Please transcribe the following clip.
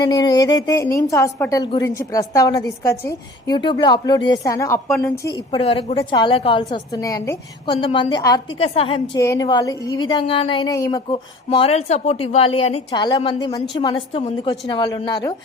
నేను ఏదైతే నిమ్స్ హాస్పిటల్ గురించి ప్రస్తావన తీసుకొచ్చి యూట్యూబ్లో అప్లోడ్ చేశానో అప్పటి నుంచి ఇప్పటి వరకు కూడా చాలా కాల్స్ వస్తున్నాయండి. కొంతమంది ఆర్థిక సహాయం చేయని వాళ్ళు ఈ విధంగానైనా ఈమెకు మారల్ సపోర్ట్ ఇవ్వాలి అని చాలామంది మంచి మనసుతో ముందుకొచ్చిన వాళ్ళు ఉన్నారు.